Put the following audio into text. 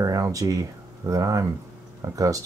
Algae that I'm accustomed.